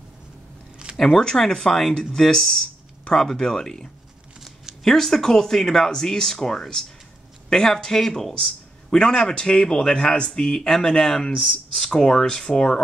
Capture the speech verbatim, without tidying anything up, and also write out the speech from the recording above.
And we're trying to find this probability. Here's the cool thing about z-scores. They have tables. We don't have a table that has the M and M's scores for